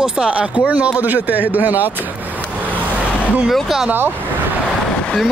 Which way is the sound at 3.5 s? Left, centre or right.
Centre.